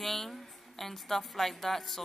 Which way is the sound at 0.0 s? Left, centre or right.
Centre.